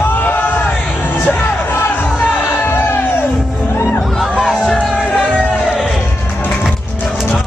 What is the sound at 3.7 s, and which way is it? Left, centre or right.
Music, left.